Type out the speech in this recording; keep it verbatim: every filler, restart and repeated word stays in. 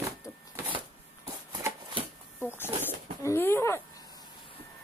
Boksissa. Niin.